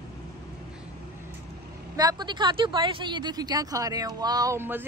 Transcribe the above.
मैं आपको दिखाती हूँ बाहर से, ये देखिए क्या खा रहे हैं। वाह मजे।